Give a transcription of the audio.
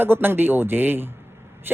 Sagot ng DOJ.